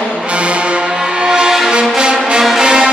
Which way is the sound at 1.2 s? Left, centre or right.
Centre.